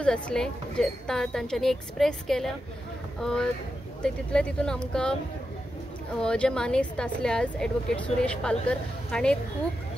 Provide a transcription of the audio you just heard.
आसले जे तांच्यांनी एक्सप्रेस केल्या. ते तितले तितून आमकां जे मानेस्त आसले आज एडवोकेट सुरेश पालकर हाणें खूब.